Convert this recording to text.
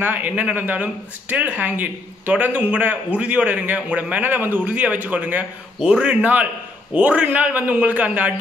என்ன நடந்தாலும் still hang it. தொடர்ந்து உங்களோட உறுதியோடு இருங்க, உங்களோட மனதை வந்து உறுதியாக வச்சுக்கொள்ளுங்க. ஒரு நாள் வந்து உங்களுக்கு அந்த அடி.